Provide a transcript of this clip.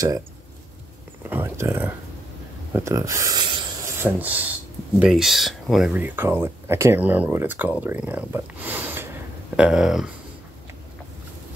Set with the fence base, whatever you call it. I can't remember what it's called right now, but.